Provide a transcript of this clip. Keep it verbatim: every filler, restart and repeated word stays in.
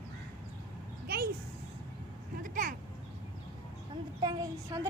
Guys வந்துட்டேன் வந்துட்டேன் guys வந்து.